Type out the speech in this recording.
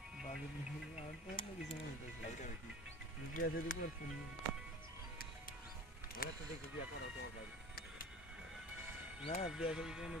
ভাবি আমার তো অন্য কিছু মনে হইতেছে। বিয়া শাদী করছেন? মনে তো দেখি বিয়া করো তোমার ভাই। না, বিয়া শাদী তো।